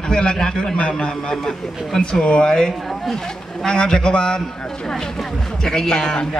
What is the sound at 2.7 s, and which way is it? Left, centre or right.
A man's voice, centre.